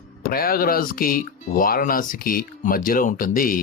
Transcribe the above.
ప్రయాగరాజ్కి వారణాసికి మధ్యలో ఉంటుంది.